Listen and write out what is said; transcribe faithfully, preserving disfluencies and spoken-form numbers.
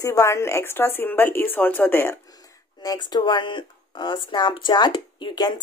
See, one extra symbol is also there. Next one, uh, Snapchat. You can